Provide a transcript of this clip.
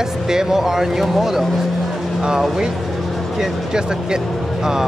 Let's demo our new models. We can just get.